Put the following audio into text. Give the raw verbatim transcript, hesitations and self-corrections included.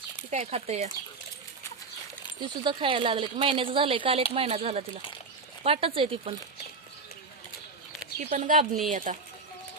ती काय खात या, ती सुद्धा खायला लागले. महिन्याचं झालंय, काल एक महिना झाला तिला. पाटच आहे ती पण, ती पण गाभणी आहे आता.